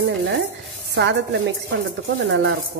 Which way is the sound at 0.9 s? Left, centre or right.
Right.